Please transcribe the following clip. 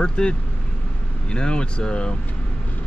Worth it. You know, it's a.